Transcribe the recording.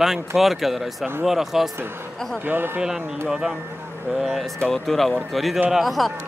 رنگ کار کرده رایستن، او را خواستیم که حالا فعلا یه آدم اسکاواتور اوارکاری داره.